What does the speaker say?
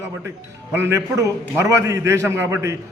కాబట్టి వాళ్ళని ఎప్పుడు మరువది ఈ దేశం కాబట్టి.